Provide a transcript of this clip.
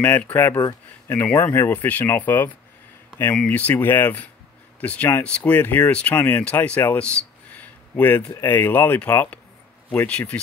Mad Crabber and the worm here we're fishing off of. And you see we have this giant squid here is trying to entice Alice with a lollipop, which if you